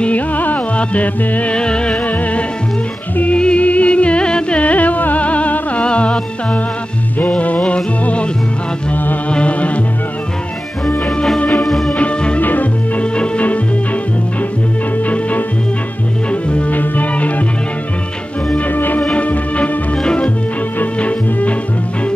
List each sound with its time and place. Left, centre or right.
0.0 s music: left
1.6 s music: centre
3.3 s music: left
9.3 s music: left
11.3 s music: left
11.6 s music: centre
11.9 s music: left
12.4 s music: left
13.0 s music: left
15.0 s music: left
18.7 s music: left
19.1 s music: left
20.0 s music: centre
20.8 s music: left